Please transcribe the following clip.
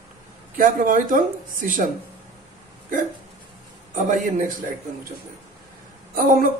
क्या प्रभावित अंग? शिश्न। ओके, अब आइए नेक्स्ट स्लाइड पर हम चलते हैं। अब हम लोग।